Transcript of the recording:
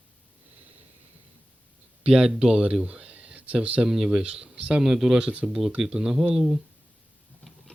5 доларів. Це все мені вийшло. Саме найдорожче це було кріплення на голову.